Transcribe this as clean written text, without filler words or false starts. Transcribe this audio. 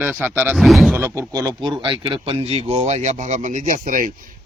सातारा, सांगली, सोलापूर, कोल्हापूर, इकडे पणजी, गोवा या भागामध्ये जास्त राहील.